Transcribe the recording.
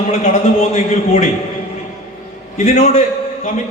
നമ്മൾ കടന്നു പോകുന്നെങ്കിൽ കൂടി ഇതിനോട് കമ്മിറ്റ്.